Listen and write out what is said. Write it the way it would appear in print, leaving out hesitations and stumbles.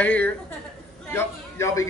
Here. Y'all be.